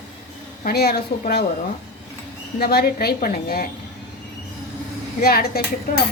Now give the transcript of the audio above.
பணியாரம் சூப்பராக வரும். இந்த மாதிரி ட்ரை பண்ணுங்கள். இதை அடுத்த ஷிஃப்ட்டும்.